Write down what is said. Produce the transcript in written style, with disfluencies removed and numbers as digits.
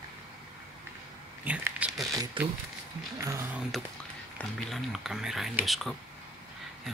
Ya, seperti itu untuk tampilan kamera endoskop yang